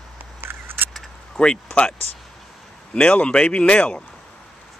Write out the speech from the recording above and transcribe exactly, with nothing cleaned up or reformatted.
Great putt. Nail 'em, baby, nail 'em.